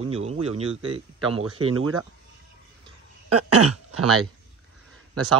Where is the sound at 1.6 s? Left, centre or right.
Right.